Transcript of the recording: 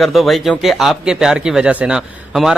कर दो भाई, क्योंकि आपके प्यार की वजह से ना हमारा।